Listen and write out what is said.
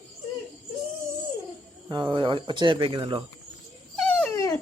ഒച്ച കേൾപ്പിക്കുന്നുണ്ടോ?